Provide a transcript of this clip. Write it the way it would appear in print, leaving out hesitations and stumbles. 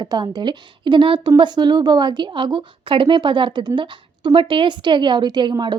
ಅಂತೇಳಿ. ಇದನ್ನು ತುಂಬ ಸುಲಭವಾಗಿ ಹಾಗೂ ಕಡಿಮೆ ಪದಾರ್ಥದಿಂದ ತುಂಬ ಟೇಸ್ಟಿಯಾಗಿ ಯಾವ ರೀತಿಯಾಗಿ ಮಾಡೋದು.